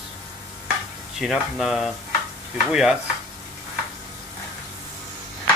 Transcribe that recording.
Chinap na sibuyas.